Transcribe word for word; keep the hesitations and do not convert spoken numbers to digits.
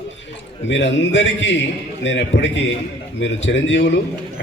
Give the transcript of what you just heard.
మీరందరికీ నేను ఎప్పటికీ మీరు చిరంజీవులు.